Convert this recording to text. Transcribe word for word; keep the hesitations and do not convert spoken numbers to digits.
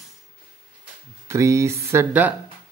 three z.